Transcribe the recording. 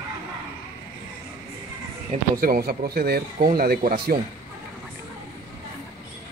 Entonces vamos a proceder con la decoración.